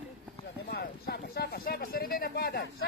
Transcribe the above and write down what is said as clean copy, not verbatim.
Все, немає. Шапа, шапа, шапа, середина падай.